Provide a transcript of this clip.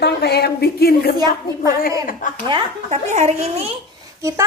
Kayak yang bikin siap dipanen ya. Tapi hari ini kita